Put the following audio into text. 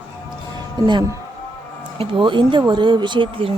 என்ன இப்போது இந்த ஒரு விஷயத்திலிருந்து.